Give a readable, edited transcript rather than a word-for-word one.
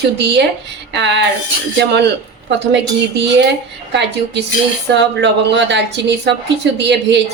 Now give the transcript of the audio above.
দিয়ে, আর যেমন প্রথমে ঘি দিয়ে কাজু কিশমিশ সব লবঙ্গ দালচিনি সব কিছু দিয়ে ভেজে।